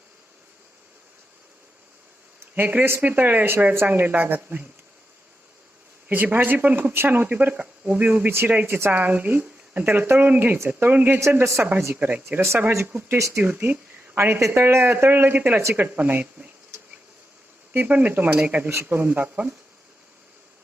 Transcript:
हे क्रिस्पी तळल्याशिवाय चांगले लागत नाही. ह्याची भाजी पण खूप छान होती बरं का. उभी उभी चिरायची चांगली आणि त्याला तळून घ्यायचं, तळून घ्यायचं आणि रस्सा भाजी करायची. रस्सा भाजी खूप टेस्टी होती आणि ते तळलं की त्याला चिकटपणा येत नाही. ती पण मी तुम्हाला एका दिवशी करून दाखवेन.